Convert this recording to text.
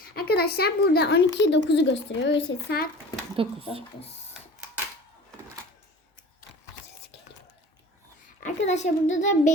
Arkadaşlar, burada 12 9'u gösteriyor. Oysa saat 9. 9. Sesi geliyor. Arkadaşlar, burada da